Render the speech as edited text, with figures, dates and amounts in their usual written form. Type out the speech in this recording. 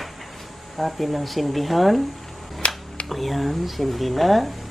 Atin ang sindihan. Ayan, sindi na.